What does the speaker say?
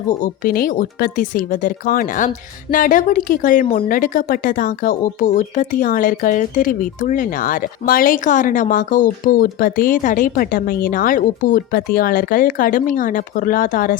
உப்பினை உற்பத்தி செய்வதற்கான நடவடிக்கைகள் முன்னெடுக்கப்பட்டதாக உப்பு உற்பத்தியாளர்கள் தெரிவித்துள்ளனர். மழை காரணமாக உப்பு உற்பத்தி தடைப்பட்டமையினால் உப்பு உற்பத்தியாளர்கள் கடுமையான பொருளாதார